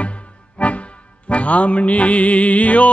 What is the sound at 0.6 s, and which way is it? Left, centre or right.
Music, left.